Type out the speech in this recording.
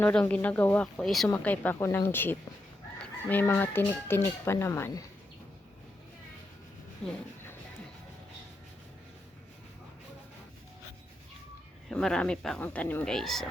Ano ang ginagawa ko, eh, sumakay pa ako ng jeep. May mga tinik-tinik pa naman. Ayan. Marami pa akong tanim, guys.